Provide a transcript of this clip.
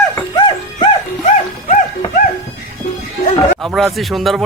আমরা আছি সুন্দরবন।